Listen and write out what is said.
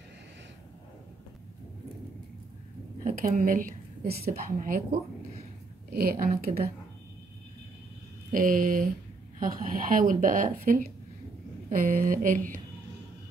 هكمل السبحة معاكم. أنا كده هحاول بقى اقفل.